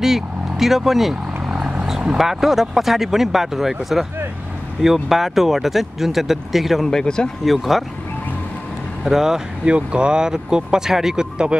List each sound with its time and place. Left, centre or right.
0.0 s speech: centre
2.1 s speech: centre
6.9 s speech: centre
7.4 s speech: centre
9.0 s speech: centre
9.7 s speech: right